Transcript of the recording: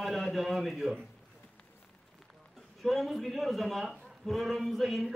Hala devam ediyor. Çoğumuz biliyoruz ama programımıza yeni